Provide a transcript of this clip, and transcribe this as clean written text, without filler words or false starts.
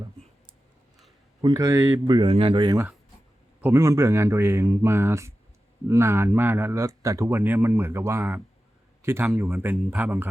คุณเคยเบื่องานตัวเองปะ ผมเป็นคนเบื่องานตัวเองมานานมากแล้ว แต่ทุกวันนี้มันเหมือนกับว่าที่ทำอยู่มันเป็นภาคบังคับ